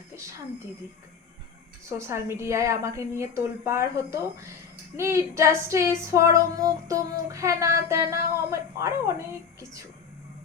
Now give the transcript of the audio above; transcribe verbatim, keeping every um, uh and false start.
শান্তি দিক। সোশ্যাল মিডিয়ায় আমাকে নিয়ে তোলপাড় হতো, need justice for অমুক তমুক, হ্যানা ত্যানা, আরও অনেক কিছু।